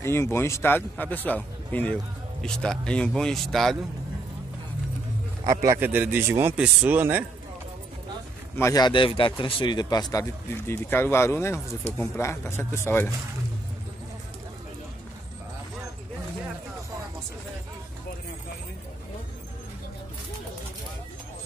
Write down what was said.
Em um bom estado, tá, pessoal? O pneu está em um bom estado. A placa dele é de João Pessoa, né? Mas já deve estar transferida para a cidade de Caruaru, né? Você for comprar, tá certo, pessoal? Olha.